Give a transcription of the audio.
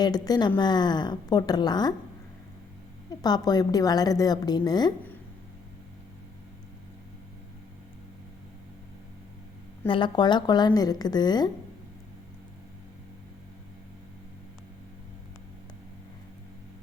எடுத்து நம்ம போட்டுடலாம். பார்ப்போம் எப்படி வளருது அப்படின்னு. நல்லா கொல கொலன்னு இருக்குது.